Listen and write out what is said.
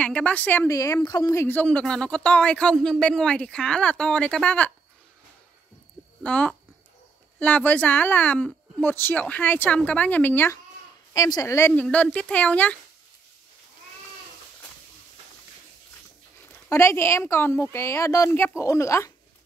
Ảnh các bác xem thì em không hình dung được là nó có to hay không, nhưng bên ngoài thì khá là to đấy các bác ạ. Đó. Là với giá là 1.200.000 các bác nhà mình nhá. Em sẽ lên những đơn tiếp theo nhá. Ở đây thì em còn một cái đơn ghép gỗ nữa.